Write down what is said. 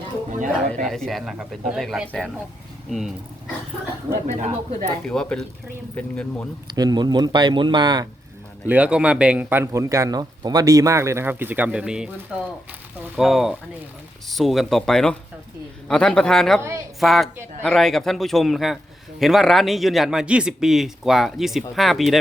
หลายแสนแหละครับ เป็นตัวเลขหลักแสน อืม ก็ถือว่าเป็นเงินหมุน เงินหมุนหมุนไปหมุนมา เหลือก็มาแบ่งปันผลกันเนาะผมว่าดีมากเลยนะครับ กิจกรรมแบบนี้ ก็สู้กันต่อไปเนาะเอาท่านประธานครับ ฝากอะไรกับท่านผู้ชมนะฮะเห็นว่าร้านนี้ยืนหยัดมา 20 ปีกว่า 25 ปีได้